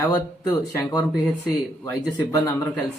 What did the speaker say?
యావత్తు శంఖవరం పిహెచ్సి వైద్య సిబ్బంది అందరం కలిసి.